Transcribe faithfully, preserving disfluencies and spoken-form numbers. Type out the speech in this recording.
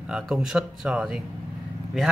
À, công suất do gì?